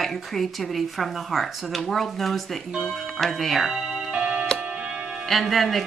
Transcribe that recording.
Your creativity from the heart, so the world knows that you are there. And then the